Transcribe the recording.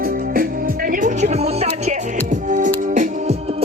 Nie mówcie memu tacie.